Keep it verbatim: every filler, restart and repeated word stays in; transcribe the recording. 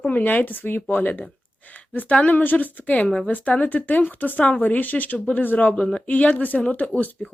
Поміняєте свої погляди. Ви станете жорсткими, ви станете тим, хто сам вирішує, що буде зроблено і як досягнути успіху.